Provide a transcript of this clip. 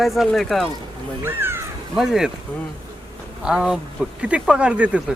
काय चाललंय काम? मजेत. किती पगार देते?